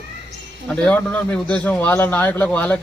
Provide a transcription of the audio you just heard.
అంటే ఏమంటున్నారు మీ ఉద్దేశం? వాళ్ళ నాయకులకు వాళ్ళకి.